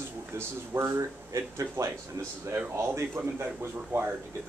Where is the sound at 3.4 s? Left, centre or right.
Right.